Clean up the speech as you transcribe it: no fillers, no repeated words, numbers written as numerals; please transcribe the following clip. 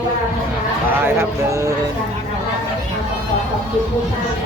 ไปครับเดิน ขอบคุณทุกท่าน